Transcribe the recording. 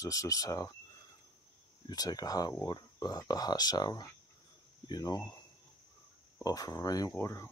This is how you take a hot shower, you know, off of rainwater.